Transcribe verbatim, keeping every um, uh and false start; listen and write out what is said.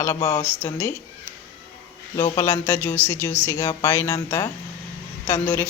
బాగా వస్తుంది. లోపలంతా జ్యూసీ జ్యూసీగా, పైనంతా తందూరి.